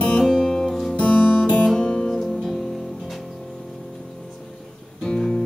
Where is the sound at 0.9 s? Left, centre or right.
Left; by 3.1 s centre.